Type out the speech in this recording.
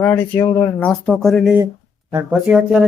ફરાળી ચેવડો નાસ્તો કરી લઈએ અને પછી અત્યારે.